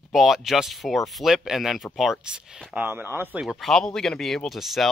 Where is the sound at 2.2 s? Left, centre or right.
Right.